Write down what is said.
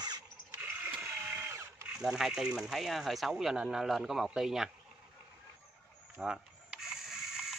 Lên 2 ti mình thấy hơi xấu cho nên lên có 1 ti nha. Đó.